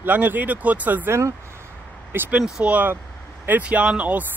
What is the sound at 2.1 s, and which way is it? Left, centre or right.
Speech, right.